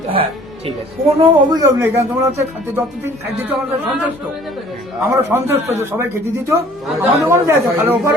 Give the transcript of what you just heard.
হ্যাঁ। ঠিক আছে। কোনো অভিযোগ নেই, কারণ তোমরা হচ্ছে খাদ্য যতদিন খাদ্য দিত আমাদের সন্তুষ্ট, আমরা সন্তুষ্ট যে সবাই খেতে দিত, আমাদের কোনো যায় ভালো।